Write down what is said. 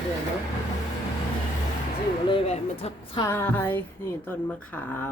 เลยเนาะ จิ๋วเลยแวะมาทักทายนี่ต้นมะขาม